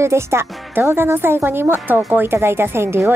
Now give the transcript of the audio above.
でした。動画の最後にも投稿いただいた川柳を。